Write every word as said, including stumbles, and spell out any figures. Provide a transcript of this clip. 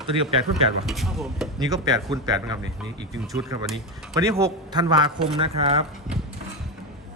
ตัวนี้ก็แปดคูณแปดป่ะ ครับผม นี่ก็แปดคูณแปดนะครับนี่นี่อีกหนึ่งชุดครับวันนี้ วันนี้หกธันวาคมนะครับ